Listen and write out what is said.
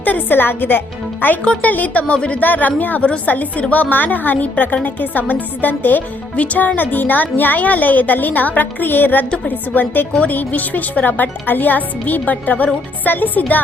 ವಿಸ್ತರಿಸಲಾಗಿದೆ. ಹೈಕೋರ್ಟ್ನಲ್ಲಿ ತಮ್ಮ ವಿರುದ್ಧ ರಮ್ಯಾ ಅವರು ಸಲ್ಲಿಸಿರುವ ಮಾನಹಾನಿ ಪ್ರಕರಣಕ್ಕೆ ಸಂಬಂಧಿಸಿದಂತೆ ವಿಚಾರಣಾಧೀನ ನ್ಯಾಯಾಲಯದಲ್ಲಿನ ಪ್ರಕ್ರಿಯೆ ರದ್ದುಪಡಿಸುವಂತೆ ಕೋರಿ ವಿಶ್ವೇಶ್ವರ ಭಟ್ ಅಲಿಯಾಸ್ ವಿ ಭಟ್ ರವರು ಸಲ್ಲಿಸಿದ್ದ.